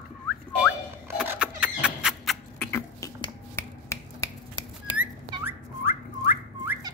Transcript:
(no speech)